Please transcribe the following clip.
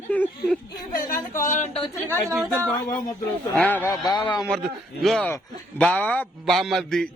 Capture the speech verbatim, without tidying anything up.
ఈ పెదనాన్న కోలాలంటే వచ్చిన కానీ బాబా మధ్యలో. ఆ, బా- బావా మర్ది, ఇగో బావా బామర్ది.